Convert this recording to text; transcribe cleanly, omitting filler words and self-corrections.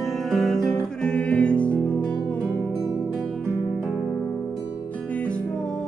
Gesù Cristo.